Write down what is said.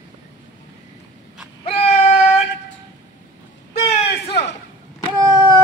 Parade!